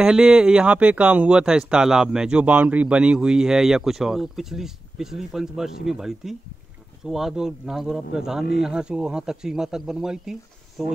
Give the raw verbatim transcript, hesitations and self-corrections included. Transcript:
पहले यहाँ पे काम हुआ था इस तालाब में, जो बाउंड्री बनी हुई है या कुछ और? वो पिछली पिछली पंचवर्षीय में भई थी, तो वहाँ तो नागौरा प्रधान ने यहाँ से वहाँ तक सीमा तक बनवाई थी। तो।